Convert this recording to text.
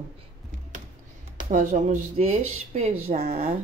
Nós vamos despejar.